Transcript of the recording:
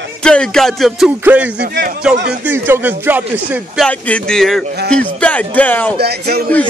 They got them two crazy jokers. These jokers dropped the shit back in there. He's back down. He's